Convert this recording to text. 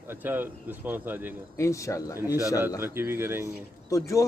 अच्छा रिस्पांस आ जाएगा। इंशाल्लाह इंशाल्लाह तरक्की भी करेंगे। तो जो।